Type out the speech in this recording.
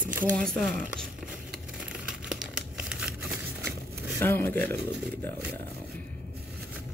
Some cornstarch. I only got a little bit though, y'all.